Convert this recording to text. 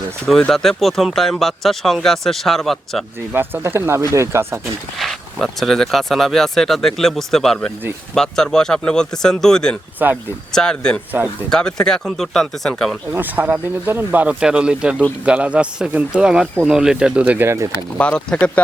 দুই দাঁতে প্রথম টাইম বাচ্চা, সঙ্গে আছে ষাঁড় বাচ্চা। জি, বাচ্চা দেখেন নাভিটা কাঁচা কিন্তু। বাচ্চার যে কাঁচা নাভি আছে এটা দেখলে বুঝতে পারবে। জি। বাচ্চার বয়স আপনি বলতেছেন 2 দিন, 4 দিন। 4 দিন। 4 দিন। গাভীর থেকে এখন দুধ টানতেছেন কেমন? এখন সারাদিনে ধরেন 12-13 লিটার দুধ গালা যাচ্ছে, কিন্তু আমার 15 লিটার দুধের গ্যারান্টি থাকবে। 12 থেকে।